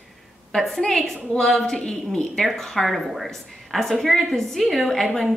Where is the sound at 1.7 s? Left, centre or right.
Centre.